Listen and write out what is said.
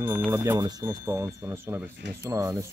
Non abbiamo nessuno sponsor, nessuna.